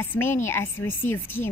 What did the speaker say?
As many as received Him,